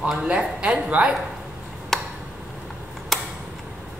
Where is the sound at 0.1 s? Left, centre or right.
Centre.